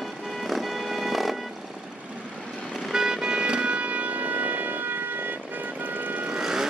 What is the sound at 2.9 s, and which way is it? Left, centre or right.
Shofar, centre.